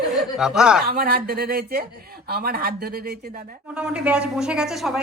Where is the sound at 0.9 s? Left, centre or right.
Right.